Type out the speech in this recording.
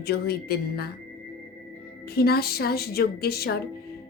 হইতেন না। ক্ষীণাশ্বাস যজ্ঞেশ্বর।